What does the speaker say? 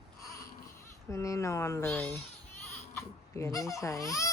ไม่ได้นอนเลย เปลี่ยนนิสัย